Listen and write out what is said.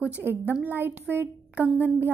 कुछ एकदम light weight कंगन भी।